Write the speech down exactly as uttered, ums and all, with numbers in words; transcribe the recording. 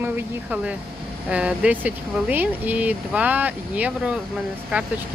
Ми виїхали е, десять хвилин і два євро з мене з карточки.